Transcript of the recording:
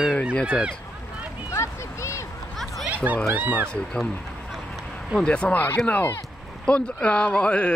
Schön, jetzt. So, jetzt Marci, komm. Und jetzt nochmal, genau. Und jawohl.